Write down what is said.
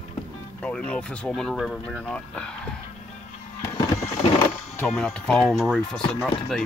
I don't even know if this woman remembered me or not. Told me not to fall on the roof. I said, not today,